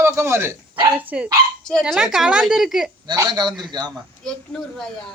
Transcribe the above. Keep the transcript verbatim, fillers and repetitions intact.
பக்கம் வரும். சரி சரி, எல்லாம் கலந்துருக்கு. எல்லாம் கலந்துருக்கு. ஆமா. எட்நூறு ரூபாயா?